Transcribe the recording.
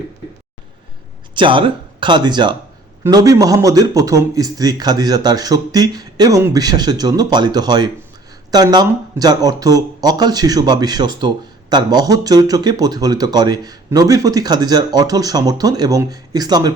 4. খাদিজা। নবী মোহাম্মদের প্রথম স্ত্রী খাদিজা তার শক্তি এবং বিশ্বাসের জন্য পালিত হয়। তার নাম, যার অর্থ অকাল শিশু বা বিশ্বস্ত, তার মহৎ চরিত্রকে প্রতিফলিত করে। নবীর প্রতি খাদিজার অটল সমর্থন এবং ইসলামের।